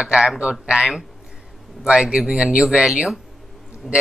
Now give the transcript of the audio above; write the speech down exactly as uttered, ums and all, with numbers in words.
Time dot time by giving a new value.